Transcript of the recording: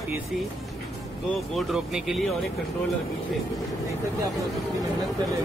TC दो boat रोकने के लिए और एक कंट्रोलर पीछे। देख सकते हैं आप लोग कितनी मेहनत कर रहे हैं।